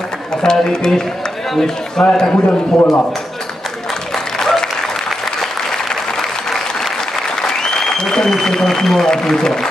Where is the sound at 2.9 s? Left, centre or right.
Centre.